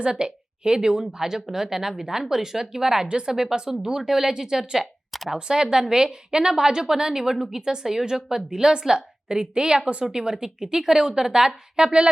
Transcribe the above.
जाते. हे देऊन भाजपनं त्यांना विधान परिषद किंवा राज्यसभेपासून दूर ठेवल्याची चर्चा आहे. रावसाहेब दानवे यांना भाजपनं निवडणुकीचं संयोजकपद दिलं असलं तरी ते या कसोटीवरती किती खरे उतरतात हे आपल्याला.